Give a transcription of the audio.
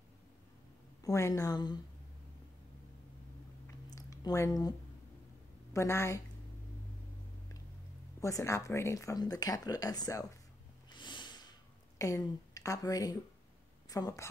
When I wasn't operating from the capital S self and operating from a